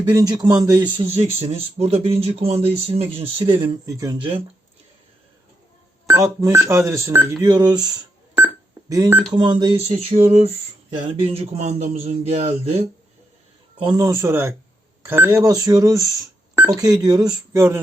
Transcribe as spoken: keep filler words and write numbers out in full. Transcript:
Birinci kumandayı sileceksiniz. Burada birinci kumandayı silmek için silelim ilk önce. altmış adresine gidiyoruz. Birinci kumandayı seçiyoruz. Yani birinci kumandamızın geldi. Ondan sonra kareye basıyoruz. OK diyoruz. Gördüğünüz